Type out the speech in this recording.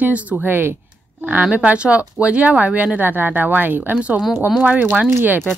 To her. Ah, mepakyɛ wɔgye awareɛ no dadaada wae. Sɛ wɔn ware one year.